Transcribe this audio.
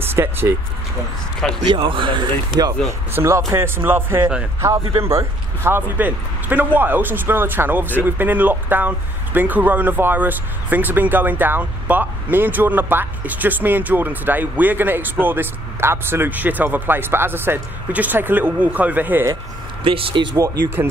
Sketchy. Yo, yo, some love here, some love here. How have you been, bro? How have you been? It's been a while since you've been on the channel. Obviously, we've been in lockdown. It's been coronavirus. Things have been going down. But me and Jordan are back. It's just me and Jordan today. We're going to explore this absolute shit of a place. But as I said, we just take a little walk over here. This is what you can